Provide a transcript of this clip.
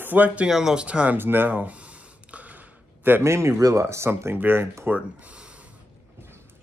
Reflecting on those times now, that made me realize something very important.